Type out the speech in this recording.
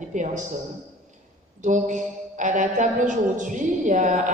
Des personnes. Donc, à la table aujourd'hui, il y a